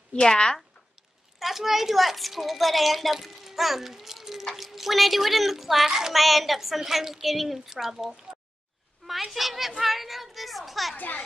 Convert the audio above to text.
Yeah. That's what I do at school, but I end up, when I do it in the classroom, I end up sometimes getting in trouble. My favorite part of this play.